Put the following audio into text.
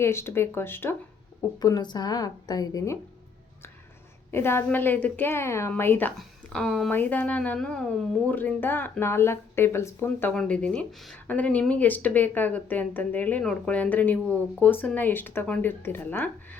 ಎಷ್ಟು ಬೇಕೋ ಅಷ್ಟು ಉಪ್ಪನ್ನು ಸಹ ಹಾಕ್ತಾಯಿದ್ದೀನಿ. ಇದಾದಮೇಲೆ ಇದಕ್ಕೆ ಮೈದಾನ ನಾನು 3ರಿಂದ 4 ಟೇಬಲ್ ಸ್ಪೂನ್ ತೊಗೊಂಡಿದ್ದೀನಿ. ಅಂದರೆ ನಿಮಗೆ ಎಷ್ಟು ಬೇಕಾಗುತ್ತೆ ಅಂತಂದೇಳಿ ನೋಡ್ಕೊಳ್ಳಿ. ಅಂದರೆ ನೀವು ಕೋಸನ್ನು ಎಷ್ಟು ತೊಗೊಂಡಿರ್ತೀರಲ್ಲ.